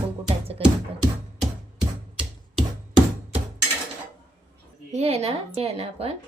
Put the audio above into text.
कुटायचं कधी पण. हे आहे ना आपण.